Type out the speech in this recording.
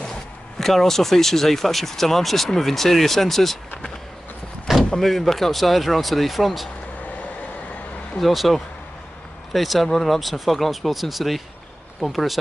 The car also features a factory fit alarm system with interior sensors. I'm moving back outside around to the front. There's also daytime running lamps and fog lamps built into the bumper.